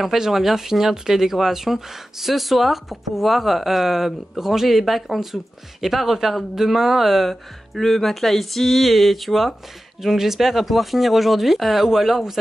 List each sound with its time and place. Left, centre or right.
0.0 s speech: centre